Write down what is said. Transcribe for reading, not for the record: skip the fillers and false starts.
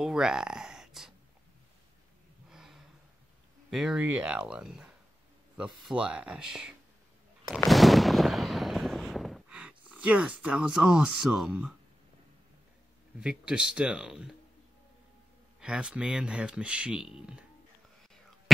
Alright. Barry Allen, The Flash. Yes, that was awesome. Victor Stone, half man, half machine.